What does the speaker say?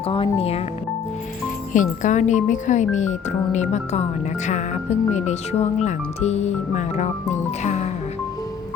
ก้อนเนี้ย หินก้อนนี้ไม่เคยมีตรงนี้มาก่อนนะคะ เพิ่งมีในช่วงหลังที่มารอบนี้ค่ะ